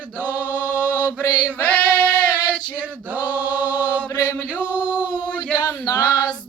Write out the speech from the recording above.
Добрий вечір, добрим людям на.